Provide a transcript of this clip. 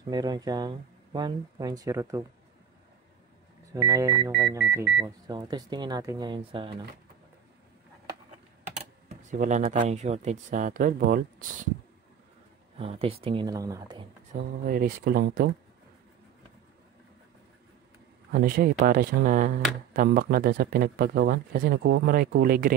Meron siyang 1.02. So, ayan yung kanyang 3 volts. So, testingin natin ngayon sa ano. Kasi wala na tayong shortage sa 12 volts. Testingin na lang natin. So, i-risk ko lang to. Ano siya eh, para siyang natambak na dun sa pinagpagawan. Kasi nagkuha maray kulay green.